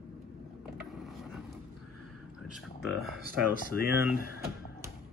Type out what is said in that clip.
I just put the stylus to the end.